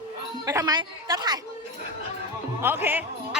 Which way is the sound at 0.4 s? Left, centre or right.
Centre.